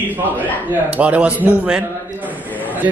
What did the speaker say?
Yeah. Wow, that was smooth, man.